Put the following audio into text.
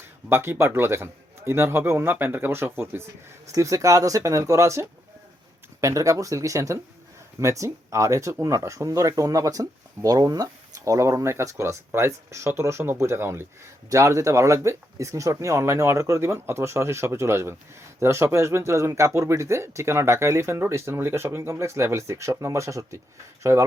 বাকি পার্টগুলো দেখেন, ইনার হবে ওন্না, প্যান্টের কাপড় সব 4 পিস। স্লিভসে কাজ আছে, প্যানেল করা আছে, প্যান্টের কাপড় সিল্কি শ্যান্টেন ম্যাচিং। আর হচ্ছে ওন্নাটা, সুন্দর একটা ওন্না পাচ্ছেন, বড় ওন্না, অল ওভার ওন্নায় কাজ করা আছে। প্রাইস 1790 টাকা অনলি। যার যেটা ভালো লাগবে স্ক্রিনশট নিয়ে অনলাইনে অর্ডার করে দিবেন অথবা সরাসরি শপে চলে আসবেন। যারা শপে আসবেন চলে আসবেন কাপড় বিডিতে, ঠিকানা Dhaka Elephant Road, Eastern Mallika shopping complex, level 6, shop number 67। সবাই ভালো।